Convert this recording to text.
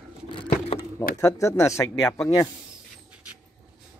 Nội thất rất là sạch đẹp bác nhé.